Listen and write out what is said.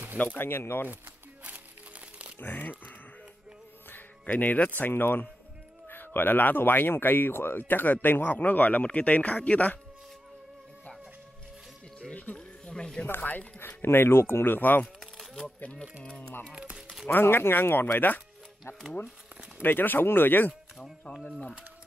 Nấu canh ăn ngon. Đấy. Cây này rất xanh non, gọi là lá tổ bay, nhưng mà cây chắc là tên khoa học nó gọi là một cái tên khác chứ ta. Cái này luộc cũng được phải không? Luộc chấm nước mắm. Quá ngắt ngang ngọn vậy đó. Ngắt luôn. Để cho nó sống nữa chứ. Không, cho lên mắm.